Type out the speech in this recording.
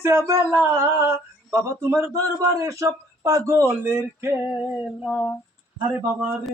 বেলা, বাবা তোমার দরবারে সব পাগলের খেলা। আরে বাবা রে।